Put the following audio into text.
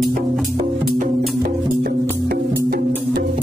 (no speech)